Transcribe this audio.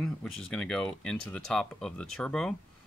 Which is going to go into the top of the turbo.